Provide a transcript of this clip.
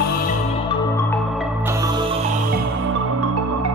(no speech)